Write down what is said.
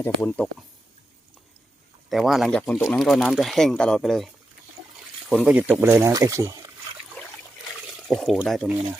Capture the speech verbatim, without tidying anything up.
จะฝนตก แต่ว่าหลังจากฝนตกนั้นก็น้ำจะแห้งตลอดไปเลย ฝนก็หยุดตกไปเลยนะครับ FC โอ้โห ได้ตัวนี้นะ